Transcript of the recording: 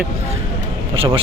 পাশাপাশি।